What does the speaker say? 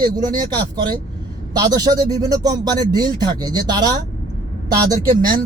এগুলো নিয়ে কাজ করে, তাদের সাথে বিভিন্ন কোম্পানির ডিল থাকে যে তারা তাদেরকে ম্যান।